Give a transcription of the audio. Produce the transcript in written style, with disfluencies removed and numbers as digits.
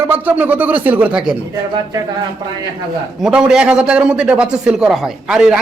বাচ্চা আপনি কত করে সেল করে থাকেন? এটার বাচ্চাটা প্রায় 1000। মোটামুটি 1000 টাকার মধ্যে এটা বাচ্চা সেল করা হয়। আর এই